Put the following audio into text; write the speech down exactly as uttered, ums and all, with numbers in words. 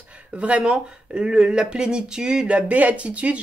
vraiment le, la plénitude, la béatitude.